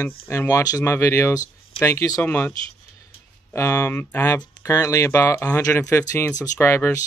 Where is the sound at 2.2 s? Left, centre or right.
Left.